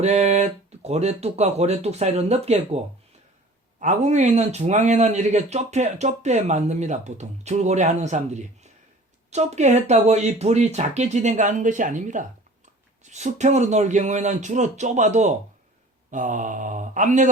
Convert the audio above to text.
고래뚝과 고래뚝 사이로 넓게 했고 아궁이에 있는 중앙에는 이렇게 좁게 만듭니다. 보통 줄고래 하는 사람들이. 좁게 했다고 이 불이 작게 진행하는 것이 아닙니다. 수평으로 놓을 경우에는 주로 좁아도 압력을